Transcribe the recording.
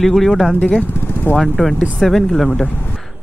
শিলিগুড়িও ডান দিকে 127 কিলোমিটার।